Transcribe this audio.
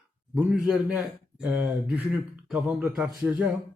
Bunun üzerine düşünüp kafamda tartışacağım.